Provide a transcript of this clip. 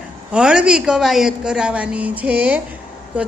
હળવી કવાયત કરાવવાની છે. તો.